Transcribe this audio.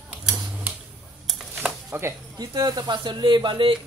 Okey, kita terpaksa lay balik.